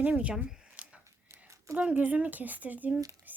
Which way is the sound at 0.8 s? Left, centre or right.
Centre.